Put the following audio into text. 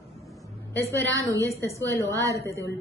Es verano y este suelo arde de olvido.